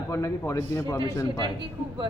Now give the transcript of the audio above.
তারপর নাকি পরের দিনে পারমিশন পায়। কি খুব।